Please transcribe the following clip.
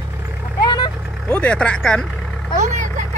ទេណា អូតែត្រាក់កាន់ អូ។